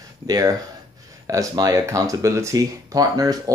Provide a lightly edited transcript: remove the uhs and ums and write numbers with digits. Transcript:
There as my accountability partners.